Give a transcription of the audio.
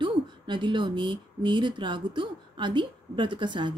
నదిలోని నీరు త్రాగుతూ అది బ్రతకసాగింది.